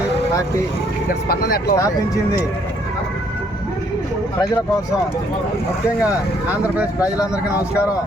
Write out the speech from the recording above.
Party ఇక్కడ స్పందన ఎట్లా ఉంది? స్థాపించింది ప్రజల కోసం. ముఖ్యంగా ఆంధ్రప్రదేశ్ ప్రజలందరికీ నమస్కారం.